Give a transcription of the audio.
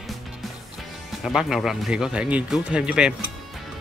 Bác nào rành thì có thể nghiên cứu thêm giúp em.